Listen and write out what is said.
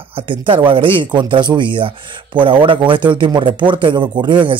atentar o agredir contra su vida. Por ahora, con este último reporte de lo que ocurrió en el